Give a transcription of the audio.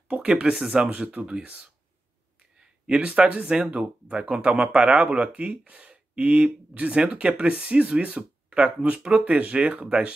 Por que precisamos de tudo isso? E ele está dizendo, vai contar uma parábola aqui, e dizendo que é preciso isso para nos proteger das